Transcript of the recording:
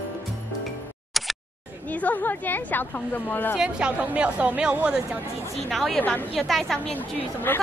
你说说今天小童怎么了？今天小童没有手没有握着小鸡鸡，然后也戴上面具，什么都看。